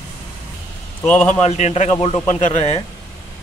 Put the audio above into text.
तो अब हम अल्टरनेटर का बोल्ट ओपन कर रहे हैं।